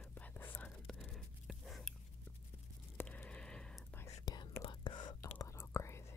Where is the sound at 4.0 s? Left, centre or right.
Left.